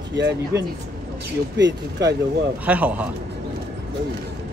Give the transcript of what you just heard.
起来里面有被子盖的话，还好哈。可以。